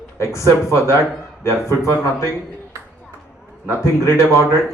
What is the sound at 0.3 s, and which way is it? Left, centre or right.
A man's voice, left.